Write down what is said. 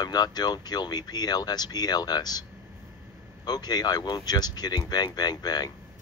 I'm not, don't kill me, PLS PLS. Okay, I won't, just kidding, bang bang bang.